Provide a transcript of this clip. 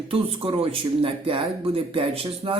Тут скорочуємо на 5, буде 5 шістнадцятих.